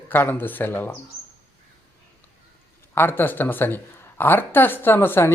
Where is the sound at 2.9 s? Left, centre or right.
Left.